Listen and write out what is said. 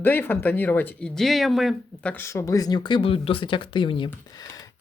Людей, фонтанувати ідеями, так що близнюки будуть досить активні.